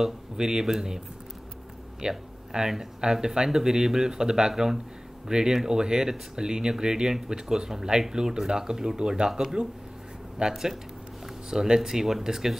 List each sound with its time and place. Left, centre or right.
0.0 s speech: centre